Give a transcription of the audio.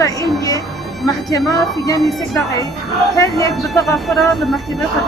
Êlihê, Mehkema Fîgen Yüksekdağê her yek bi taxa xwe re li mehkemeyê xwe.